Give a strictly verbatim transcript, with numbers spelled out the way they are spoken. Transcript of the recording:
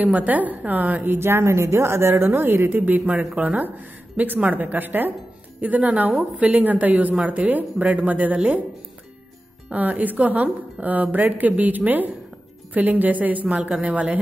ಮತ್ತು ಈ ಜಾಮ್ ಏನಿದೆಯೋ ಅದೆರಡೂ ಈ ರೀತಿ ಬೀಟ್ ಮಾಡಿಟ್ಕೊಳ್ಳೋಣ, ಮಿಕ್ಸ್ ಮಾಡಬೇಕಷ್ಟೇ. ಇದನ್ನು ನಾವು ಫಿಲ್ಲಿಂಗ್ ಅಂತ ಯೂಸ್ ಮಾಡ್ತೀವಿ ಬ್ರೆಡ್ ಮಧ್ಯದಲ್ಲಿ. इसको हम ब्रेड के बीच में फिलिंग जैसे इस्तेमाल करने वाले हैं।